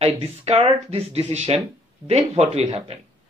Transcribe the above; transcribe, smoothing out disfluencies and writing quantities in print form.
I discard this decision, then what will happen?